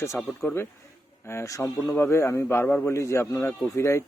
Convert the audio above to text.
Support করবে। সম্পূর্ণভাবে আমি বারবার বলি যে আপনারা কপিরাইট।